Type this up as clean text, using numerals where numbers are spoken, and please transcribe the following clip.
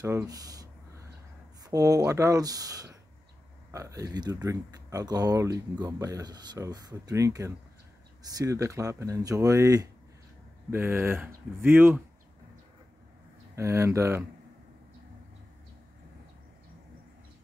Yourselves. For adults, if you do drink alcohol, you can go and buy yourself a drink and sit at the club and enjoy the view. And